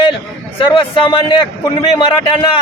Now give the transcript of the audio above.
सर्वसामान्य कुणबी मराठ्यांना.